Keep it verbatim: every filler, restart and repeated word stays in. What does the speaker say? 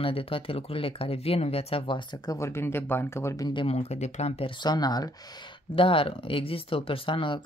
De toate lucrurile care vin în viața voastră, că vorbim de bani, că vorbim de muncă, de plan personal, dar există o persoană.